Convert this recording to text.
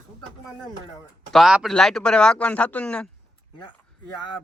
છૂટકમાં ન મેળવે. તો આપણે લાઈટ ઉપર વાંકવાનું થતું જ ને. ના, એ આ.